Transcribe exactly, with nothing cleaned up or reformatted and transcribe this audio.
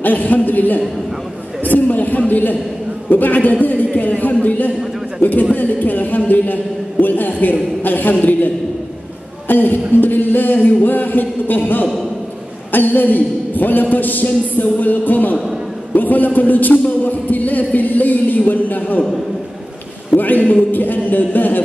Alhamdulillah, thumma alhamdulillah, wa ba'da dhalika alhamdulillah, wa kadhalika alhamdulillah, wal akhir alhamdulillah. Alhamdulillah wahid qahhar alladhi khalaqa asy-syamsa wal qamar wa khalaqa an-nujuma wa ikhtilafil laili wan nahar wa 'ilmuhu ka'anna ma'a.